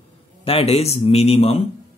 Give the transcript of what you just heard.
That is minimum.